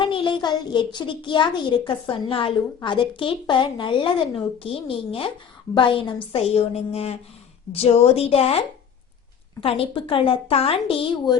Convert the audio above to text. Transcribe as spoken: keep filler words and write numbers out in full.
நிலைகள் எச்சரிக்கையாக இருக்க சொன்னாலும் அதற்கேற்ப நல்லதை நோக்கி நீங்க பயணம் செய்யணுங்க. ஜோதிட கணிப்புகளை தாண்டி ஒரு